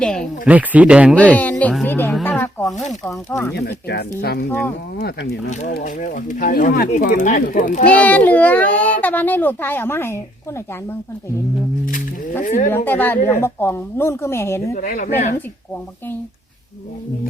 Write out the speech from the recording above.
แดง เลขสีแดงเลย แม่นเลขสีแดงแต่ว่ากองเงินกองทองมันสิเป็นสี อาจารย์ซ้ำอย่าง ทอง เนาะทางนี้เนาะ มีหอดกองเงินกอง แม่นเหลืองแต่ว่าในรูปไทยเอามาให้คุณอาจารย์เบิ่งเพิ่นก็เห็นอยู่มันสีเหลืองแต่ว่าเหลืองบ่กองนู่นคือแม่เห็นแม่เห็นสิกองบักใหญ่